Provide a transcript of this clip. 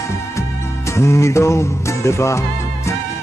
Ni dónde va.